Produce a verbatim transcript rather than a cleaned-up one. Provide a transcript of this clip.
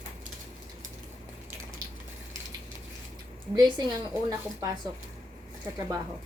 Blessing ang una kong pasok sa trabaho.